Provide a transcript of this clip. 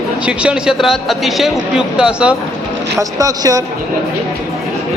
शिक्षण क्षेत्रात अतिशय उपयुक्त असं हस्ताक्षर.